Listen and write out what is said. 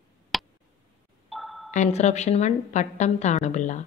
Answer option 1, Pattom Thanu Pillai.